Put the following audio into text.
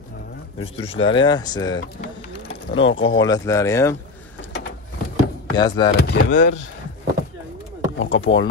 Yurish turishlari yaxshi. Mana orqa holatlari ham, gazlari temir. Orqa polni.